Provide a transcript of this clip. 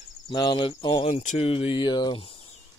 Mounted onto the